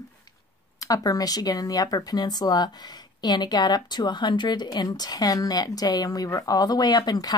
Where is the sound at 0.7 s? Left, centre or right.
Left.